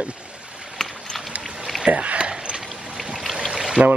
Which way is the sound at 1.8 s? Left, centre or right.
Right.